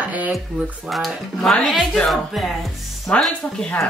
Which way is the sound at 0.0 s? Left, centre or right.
Centre.